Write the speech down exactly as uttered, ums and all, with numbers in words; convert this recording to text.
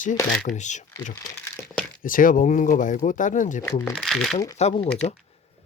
마그네슘 이렇게. 제가 먹는 거 말고 다른 제품 이거 사본 거죠.